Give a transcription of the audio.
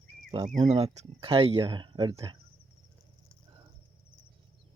આ ભૂંદણા ખાઈ ગયા અડધા.